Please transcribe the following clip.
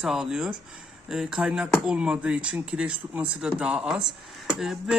Sağlıyor. Kaynak olmadığı için kireç tutması da daha az. Ve